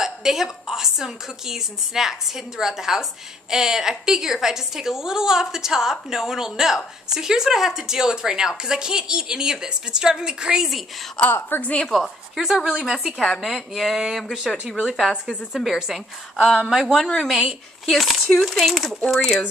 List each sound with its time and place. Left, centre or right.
0.0 s a woman's voice: centre
11.2 s a woman's voice: centre
11.9 s a woman's voice: centre
13.2 s a woman's voice: centre
16.9 s a woman's voice: centre
17.3 s speech: centre
19.0 s a woman's voice: centre